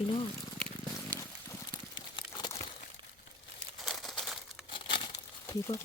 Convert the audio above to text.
พี่น้อง พี่บ่